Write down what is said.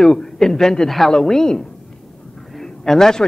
Who invented Halloween. And that's what